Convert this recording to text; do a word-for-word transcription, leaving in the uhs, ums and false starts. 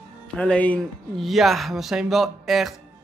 Alleen, ja, we zijn wel echt.